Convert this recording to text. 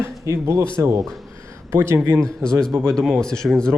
І було все ок. Потім він з ОСББ домовився, що він зробить.